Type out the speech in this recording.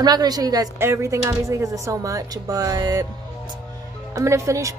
I'm not going to show you guys everything, obviously, because it's so much, but I'm going to finish